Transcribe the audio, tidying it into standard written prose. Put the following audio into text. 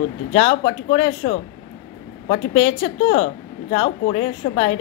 বুদ্ধি। যাও পটি করে এসো, পটি পেয়েছে তো, যাও করে এসো বাইরে।